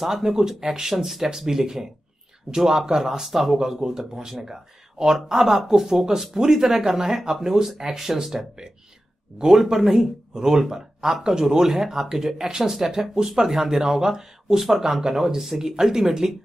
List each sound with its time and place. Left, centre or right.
0.2 s speech: centre
5.1 s speech: centre
8.0 s speech: centre